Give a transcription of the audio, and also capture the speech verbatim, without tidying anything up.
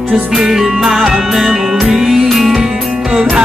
Just me and my memories of how.